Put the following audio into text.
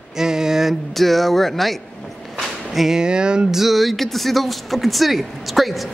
And we're at night. And you get to see the whole fucking city. It's crazy.